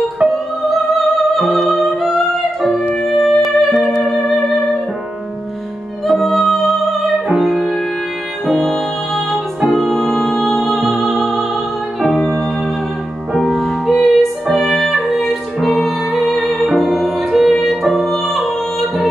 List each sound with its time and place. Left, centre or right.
0.2 s music: right
0.7 s music: centre
6.0 s music: centre